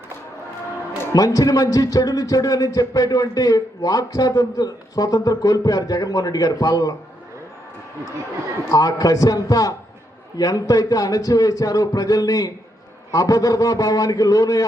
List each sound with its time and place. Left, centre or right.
1.1 s a man's voice: left
8.7 s a man's voice: left